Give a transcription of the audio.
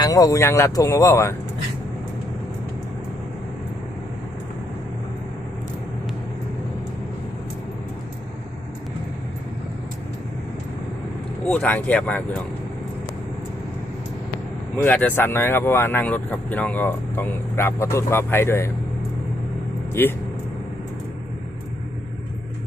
งว่ากูยังลัดธงมาเปล่าวะ อู้ทางแคบมากพี่น้อง มืออาจจะสั่นหน่อยครับเพราะว่านั่งรถครับพี่น้องก็ต้องกราบขอโทษขออภัยด้วย อี